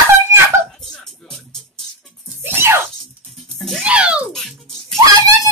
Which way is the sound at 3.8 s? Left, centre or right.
Right.